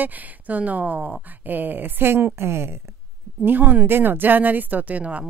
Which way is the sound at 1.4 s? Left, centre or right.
Right.